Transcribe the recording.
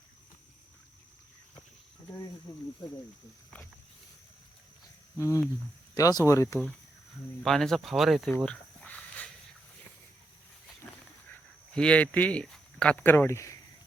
तेव्हाच वर येतो, पाण्याचा फवारा येतोय वर. ही आहे ती कातकरवाडी.